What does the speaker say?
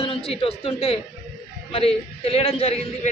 నుంచి ఇటు వస్తుంటే మరి తెలియడం జరిగింది.